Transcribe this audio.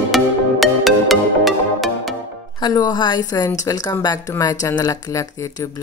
Hello, hi friends, welcome back to my channel Akhila Creative.